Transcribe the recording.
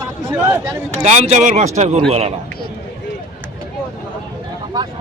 দাম চাবার মাস্টার গরুওয়ালারা।